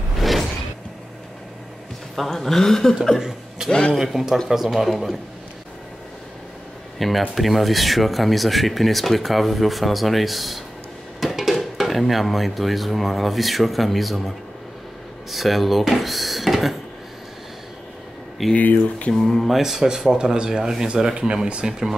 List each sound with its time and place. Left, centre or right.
0.2 s music: centre
2.1 s speech: centre
3.2 s speech: centre
7.0 s speech: centre
15.3 s speech: centre
18.6 s speech: left
19.4 s speech: centre; by 21.7 s right